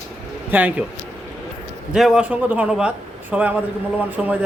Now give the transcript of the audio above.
Thank you. যাই হোক, অসংখ্য ধন্যবাদ সবাই আমাদেরকে মূল্যবান সময়।